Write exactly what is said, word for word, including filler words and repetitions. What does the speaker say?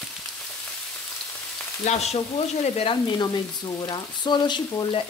Lascio cuocere per almeno mezz'ora, solo cipolle.